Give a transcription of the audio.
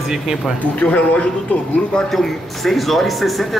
Zica, hein, pai? Porque o relógio do Toguro bateu 6 horas e 60.